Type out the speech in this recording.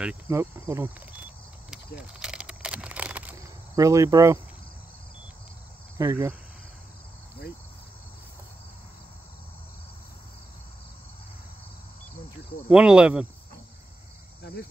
Ready? Nope, hold on. Let's guess. Really, bro? There you go. Wait. 1 3/4. 111. Now this.